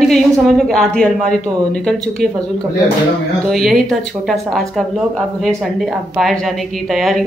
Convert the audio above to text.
यूँ समझ लो कि आधी अलमारी तो निकल चुकी है फजूल कपड़ों में। तो यही था छोटा सा आज का व्लॉग। अब है संडे, अब बाहर जाने की तैयारी।